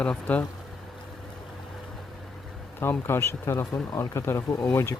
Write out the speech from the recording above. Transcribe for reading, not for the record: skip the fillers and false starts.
Tarafta tam karşı tarafın arka tarafı Ovacık.